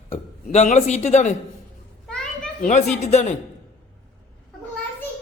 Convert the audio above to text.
നിങ്ങളെ സീറ്റ് ഇതാണ്, നിങ്ങളെ സീറ്റ് ഇതാണ്.